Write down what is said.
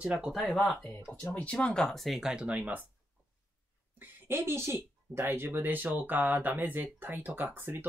ちら答えは、こちらも1番が正解となります。ABC、大丈夫でしょうか？ダメ絶対とか薬と。